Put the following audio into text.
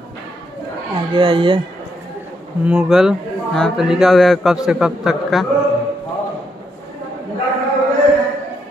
आगे आइए, मुगल यहाँ पे लिखा हुआ है कब से कब तक का।